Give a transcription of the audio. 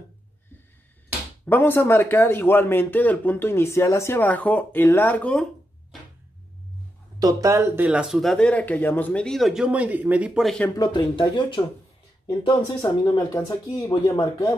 Vamos a marcar igualmente del punto inicial hacia abajo el largo total de la sudadera que hayamos medido. Yo medí, por ejemplo, 38. Entonces a mí no me alcanza aquí, voy a marcar.